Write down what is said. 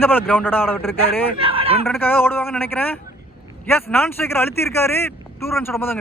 இந்த பால் கிரவுண்டோட ஆட விட்டுருக்காரு. 2 ரனுக்காக ஓடுவாங்கன்னு நினைக்கிறேன். எஸ், நான் ஸ்ட்ரைக்கர் அழுத்தி இருக்காரு. 2 ரன்ஸ் ஓடும்போது.